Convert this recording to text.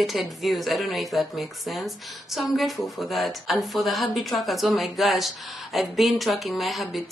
Views. I don't know if that makes sense. So I'm grateful for that. And for the habit trackers, oh my gosh, I've been tracking my habits.